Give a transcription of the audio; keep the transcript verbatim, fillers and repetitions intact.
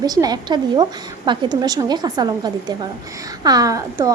বেশি না, একটা দিও, বাকি তোমরা সঙ্গে কাঁচা লঙ্কা দিতে পারো। আর তো।